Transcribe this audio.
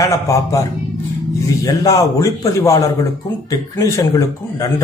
வேலை பார்ப்பார். இது எல்லா ஒளிப்பதிவாளர்களுக்கும் டெக்னீஷியன்களுக்கும் நன்றாக.